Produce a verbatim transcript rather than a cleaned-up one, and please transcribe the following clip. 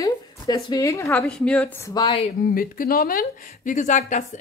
Deswegen habe ich mir zwei mitgenommen. Wie gesagt, das